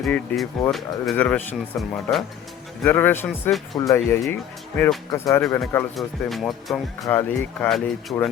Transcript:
D4 reservations అనమాట. Reservations full అయ్యాయి. మీరు ఒక్కసారి వెనకాల చూస్తే మొత్తం ఖాళీ ఖాళీ చూడండి.